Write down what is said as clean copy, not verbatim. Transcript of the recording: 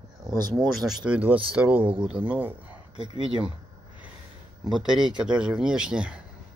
Возможно, что и 22 года. Но, как видим, батарейка даже внешне.